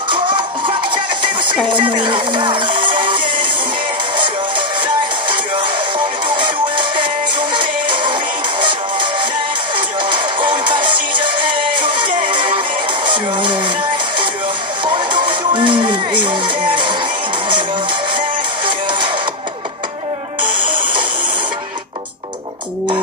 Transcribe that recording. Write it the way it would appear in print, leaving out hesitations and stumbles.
Kai oma.